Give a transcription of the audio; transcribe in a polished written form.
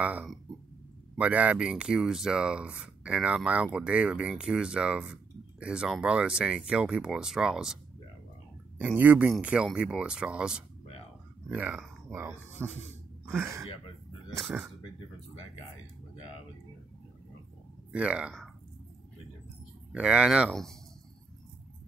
My dad being accused of, and my Uncle David being accused of his own brother saying he killed people with straws. Yeah, well. And you being killing people with straws. Well. Yeah, well. Yeah, but there's a big difference with that guy, with your uncle. Yeah. Big difference. Yeah, I know.